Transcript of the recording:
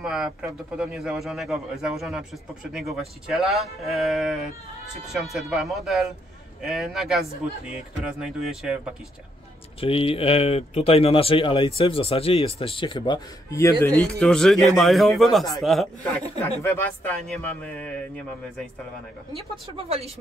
Prawdopodobnie założona przez poprzedniego właściciela, 3002 model, na gaz z butli, która znajduje się w Bakiście. Czyli tutaj na naszej alejce w zasadzie jesteście chyba jedyni, którzy nie mają Webasta. Tak, Webasta nie mamy zainstalowanego. Nie potrzebowaliśmy.